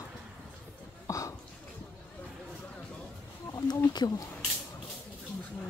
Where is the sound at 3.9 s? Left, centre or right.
Left.